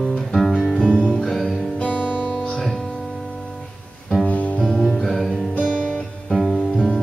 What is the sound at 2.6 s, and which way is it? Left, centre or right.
Music, centre.